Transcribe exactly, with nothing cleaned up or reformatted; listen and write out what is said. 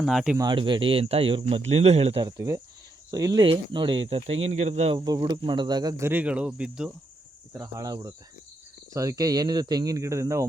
ನಾಟಿ ಮಾಡಬೇಡಿ ಅಂತ ಇವ್ರಿಗೆ ಮೊದಲಿಂದಲೂ ಹೇಳ್ತಾ ಇರ್ತೀವಿ. ಸೊ ಇಲ್ಲಿ ನೋಡಿ, ಈ ಥರ ತೆಂಗಿನ ಗಿಡದ ಬುಡಕ್ಕೆ ಮಾಡಿದಾಗ ಗರಿಗಳು ಬಿದ್ದು ಈ ಥರ ಹಾಳಾಗ್ಬಿಡುತ್ತೆ. ಸೊ ಅದಕ್ಕೆ ಏನಿದೆ, ತೆಂಗಿನ ಗಿಡದಿಂದ.